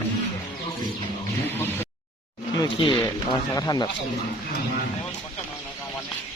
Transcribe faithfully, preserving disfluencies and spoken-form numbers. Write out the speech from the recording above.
เมื่อกี้ถวายสังฆทานแบบ